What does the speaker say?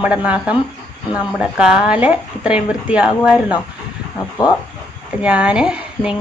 നമ്മുടെ നഖം, നമ്മുടെ കാല് ഇത്രയും വൃത്തിയാകുമായിരുന്നോ? അപ്പോൾ ഞാൻ.